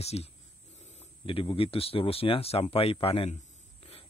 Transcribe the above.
Jadi begitu seterusnya sampai panen.